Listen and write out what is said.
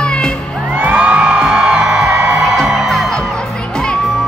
ไม่ต้องไปหาหรอกตัว secret.